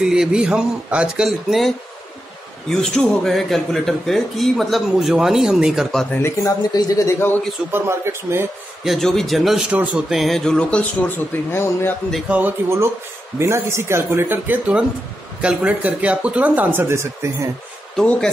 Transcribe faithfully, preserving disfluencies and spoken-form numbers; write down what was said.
लिए भी हम आजकल इतने यूज टू हो गए हैं कैलकुलेटर के कि मतलब मुंहजबानी हम नहीं कर पाते हैं। लेकिन आपने कई जगह देखा होगा कि सुपर मार्केट्स में या जो भी जनरल स्टोर्स होते हैं, जो लोकल स्टोर्स होते हैं, उनमें आपने देखा होगा कि वो लोग बिना किसी कैलकुलेटर के तुरंत कैलकुलेट करके आपको तुरंत आंसर दे सकते हैं। तो वो कैसे?